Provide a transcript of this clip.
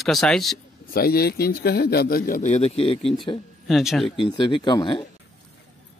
इसका size? Size 1 inch का है, ज्यादा से ज्यादा। ये देखिए 1 इंच है। अच्छा, 1 इंच से भी कम है।